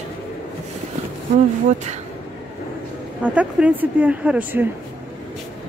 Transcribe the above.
Вот. А так, в принципе, хорошие.